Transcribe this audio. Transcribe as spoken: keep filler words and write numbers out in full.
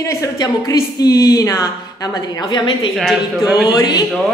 Noi salutiamo Cristina, la madrina, ovviamente certo, i genitori, i genitori.